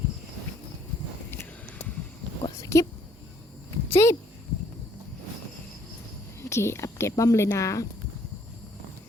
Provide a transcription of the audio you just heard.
กด skip จิบ โอเค อัปเกรดป้อมเลยนะ